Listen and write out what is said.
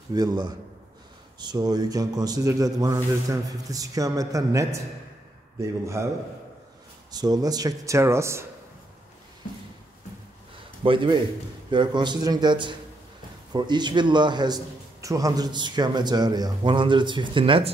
Villa. So you can consider that 150 square meter net they will have. So let's check the terrace. By the way, we are considering that for each villa has 200 square meter area, 150 net.